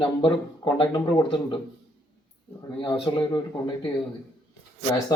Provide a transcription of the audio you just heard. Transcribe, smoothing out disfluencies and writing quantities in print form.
Contact number കൊടുത്തിട്ടുണ്ട്. വേണമെങ്കിൽ ആവശ്യമുള്ളവർ ഒരു കോൺടാക്ട് ചെയ്താൽ മതി. രാജസ്ഥാൻ.